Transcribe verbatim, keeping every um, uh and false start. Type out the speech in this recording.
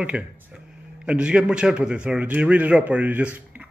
Okay. And did you get much help with this, or did you read it up, or you just